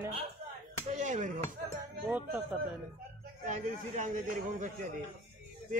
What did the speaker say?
বহুত সস্তা তাহলে। সিটাং 50 টাকা।